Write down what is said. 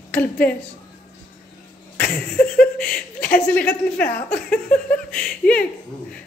قلب باش الحاجة اللي غتنفعها ياك.